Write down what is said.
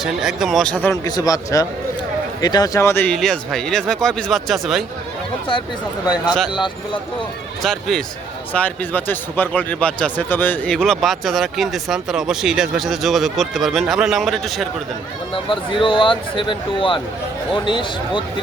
একদম অসাধারণ কিছু বাচ্চা। এটা হচ্ছে আমাদের ইলিয়াস ভাই। ইলিয়াস ভাই, কয় পিস বাচ্চা আছে ভাই? এখন 4 পিস আছে ভাই, হাত লাস্ট বেলা তো। 4 পিস, 4 পিস বাচ্চা, সুপার কোয়ালিটির বাচ্চা আছে। তবে এগুলো বাচ্চা যারা কিনতে চান তারা অবশ্যই ইলিয়াস ভাইয়ের সাথে যোগাযোগ করতে পারবেন। আপনার নাম্বার একটু শেয়ার করে দেন। আমার নাম্বার 01721 19 32।